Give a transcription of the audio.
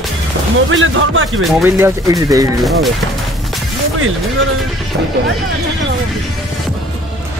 Mobile ଧରବା କି? Mobile ଦିଆ ଏଇଠି ଦେ, ଏଇଠି ଦେ। ମୋବାଇଲ।